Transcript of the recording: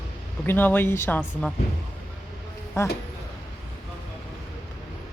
Bugün hava iyi şansına. Heh.